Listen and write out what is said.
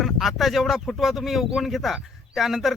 आता जेवढा फुटवा तुम्ही उगवून घेता त्यानंतर.